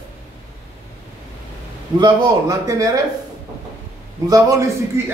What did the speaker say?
Nous avons l'antenne RF, nous avons le circuit.